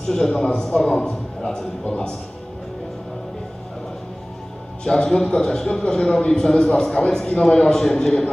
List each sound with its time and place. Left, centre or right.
0.1 s a man's voice: centre
4.8 s a man's voice: centre